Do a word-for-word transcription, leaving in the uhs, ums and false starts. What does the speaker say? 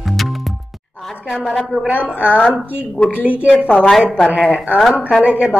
आज का हमारा प्रोग्राम आम की गुठली के फवायद पर है। आम खाने के बाद।